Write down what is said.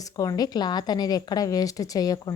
చేసుకోండి. క్లాత్ అనేది ఎక్కడ వేస్ట్ చేయకుండా.